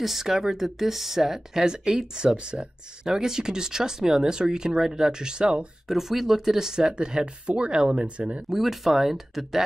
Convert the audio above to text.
Discovered that this set has 8 subsets. Now I guess you can just trust me on this, or you can write it out yourself, but if we looked at a set that had 4 elements in it, we would find that that